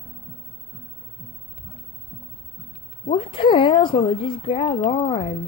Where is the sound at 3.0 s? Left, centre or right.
Centre.